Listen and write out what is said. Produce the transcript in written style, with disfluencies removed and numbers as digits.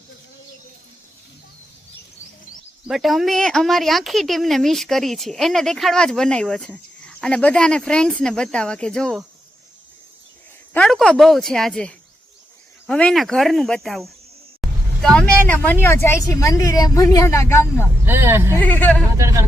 But અમે અમારી આખી ટીમને મિસ કરી છે, એને દેખાડવા જ બનાવ્યો છે અને બધાને ફ્રેન્ડ્સને બતાવવા કે જુઓ, તડકો બહુ છે આજે. હવે એના ઘરનું બતાવું. તો અમે એને મનિયો જાય છે મંદિરે, મનિયાના ગામમાં.